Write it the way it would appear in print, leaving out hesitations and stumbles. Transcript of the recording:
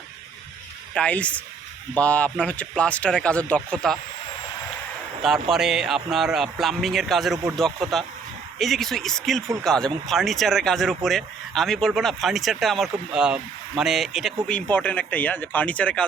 Tiles বা আপনার হচ্ছে প্লাস্টারের কাজের দক্ষতা, তারপরে আপনার প্লাম্বিংয়ের কাজের উপর দক্ষতা, এই যে কিছু স্কিলফুল কাজ এবং ফার্নিচারের কাজের উপরে আমি বলবো না, ফার্নিচারটা আমার খুব মানে এটা খুব ইম্পর্ট্যান্ট একটা ইয়া যে ফার্নিচারের কাজ।